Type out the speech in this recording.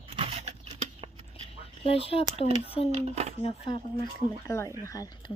เราชอบตรงเส้นฟีโนฟ้ามากๆคือมันอร่อยนะคะตรง